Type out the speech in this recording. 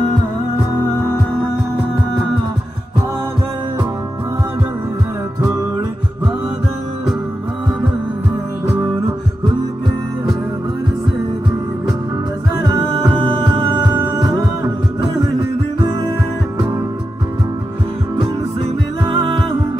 पागल पागल है थोड़े बादल बादल है दोनों खुल के बरसे भी जरा। पहले भी मैं तुमसे मिला हूँ।